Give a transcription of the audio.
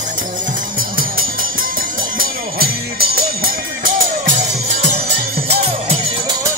Bolo Hari Bol, Hari Bol.